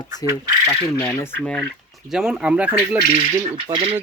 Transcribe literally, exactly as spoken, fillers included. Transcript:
আছে, পাখির ম্যানেজমেন্ট। যেমন আমরা এখন এগুলো বীজ ডিম উৎপাদনের।